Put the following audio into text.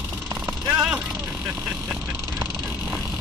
No!